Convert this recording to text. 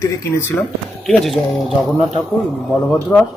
থেকে কিনেছিলাম, ঠিক আছে। জগন্নাথ ঠাকুর, বলভদ্র আর।